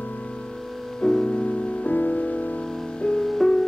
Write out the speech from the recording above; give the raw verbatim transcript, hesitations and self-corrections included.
(no speech)